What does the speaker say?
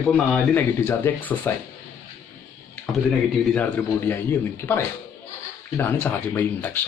ഇപ്പോൾ 4 negative charge excess ആയി. അപ്പോൾ ഇത് നെഗറ്റീവ്ലി ചാർജ് ബോഡിയായി എന്ന് എനിക്ക് പറയാം. ഇതാണ് charge by induction.